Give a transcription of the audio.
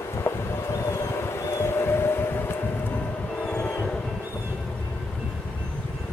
(no speech)